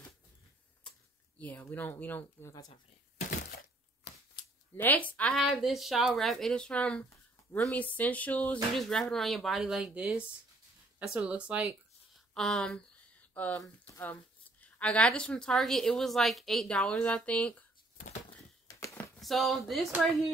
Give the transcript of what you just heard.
Yeah, we don't got time for that. Next, I have this shower wrap. It is from Room Essentials. You just wrap it around your body like this. That's what it looks like. I got this from Target. It was like $8, I think. So this right here.